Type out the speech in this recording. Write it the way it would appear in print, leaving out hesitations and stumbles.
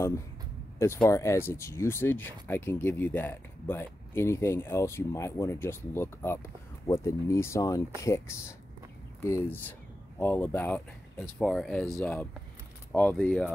As far as its usage, I can give you that, but anything else, you might want to just look up what the Nissan Kicks is all about as far as all the